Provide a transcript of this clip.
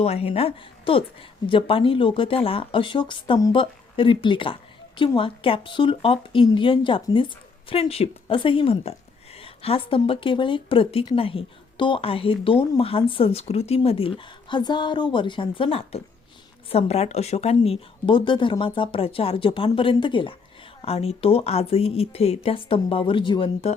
आहे ना, तोच. जपानी लोक त्याला अशोक स्तंभ रिप्लिका किंवा Capsule of Indian Japanese Friendship असंही म्हणतात. हा स्तंभ केवळ एक प्रतीक नाही, तो आहे दोन महान संस्कृतीमधील हजारो वर्षांचं नातं. सम्राट अशोकांनी बौद्ध धर्माचा प्रचार जपानपर्यंत केला आणि तो आजही इथे त्या स्तंभावर जिवंत.